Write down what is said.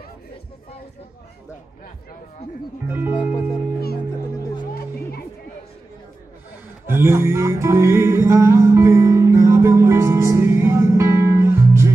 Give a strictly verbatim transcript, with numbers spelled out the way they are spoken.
Da. Lately I've been, I've been losing sleep.